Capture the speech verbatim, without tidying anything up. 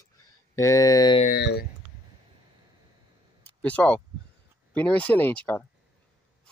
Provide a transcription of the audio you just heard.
É... Pessoal, pneu excelente, cara.